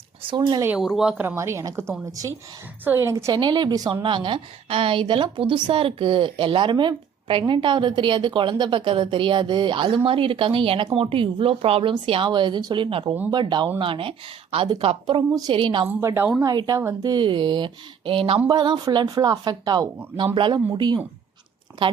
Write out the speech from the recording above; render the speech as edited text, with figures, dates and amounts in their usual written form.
சூழ்நிலையை உருவாக்குற மாதிரி எனக்கு தோணுச்சு. ஸோ எனக்கு சென்னையில் இப்படி சொன்னாங்க. இதெல்லாம் புதுசாக இருக்குது, எல்லாருமே ப்ரெக்னென்ட் ஆகிறது தெரியாது, குழந்த பெக்கிறது தெரியாது, அது மாதிரி இருக்காங்க, எனக்கு மட்டும் இவ்வளோ ப்ராப்ளம்ஸ் ஏன் வருதுன்னு சொல்லி நான் ரொம்ப டவுன் ஆனேன். அதுக்கப்புறமும் சரி, நம்ம டவுன் ஆகிட்டா வந்து நம்ம தான் ஃபுல் அண்ட் ஃபுல்லாக அஃபெக்ட் ஆகும், நம்மளால முடியும்.